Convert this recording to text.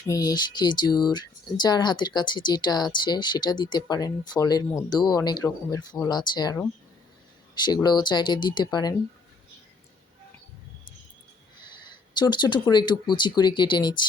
কিশমিশ, খেজুর, যার হাতের কাছে যেটা আছে সেটা দিতে পারেন। ফলের মধ্যেও অনেক রকমের ফল আছে আরও, সেগুলোও চাইলে দিতে পারেন। ছোট ছোট করে একটু কুচি করে কেটে নিচ্ছি।